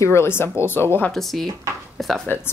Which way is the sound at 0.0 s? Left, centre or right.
Left.